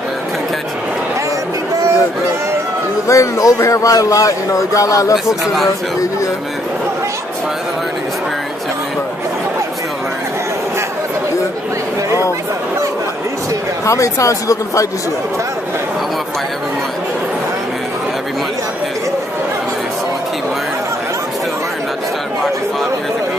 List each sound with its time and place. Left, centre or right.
3.1 s speech: left
5.1 s a man's voice: centre
13.8 s speech: left